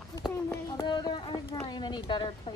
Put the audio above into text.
Although there aren't very many better places.